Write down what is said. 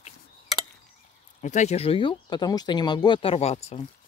Вы знаете, жую, потому что не могу оторваться.